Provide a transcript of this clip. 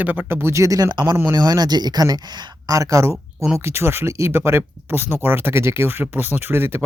ব্যাপারটা বুঝিয়ে দিলেন। আমার মনে হয় না যে এখানে আর কারো কোনো কিছু আসলে এই ব্যাপারে প্রশ্ন করার থাকে, যে কেউ আসলে প্রশ্ন ছুড়ে দিতে পারে।